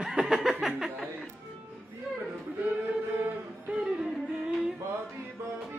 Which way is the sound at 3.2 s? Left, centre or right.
Right.